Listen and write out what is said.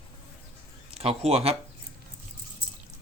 ข้าวคั่วครับ